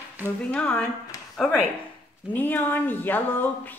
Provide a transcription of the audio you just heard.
Moving on. All right, neon yellow.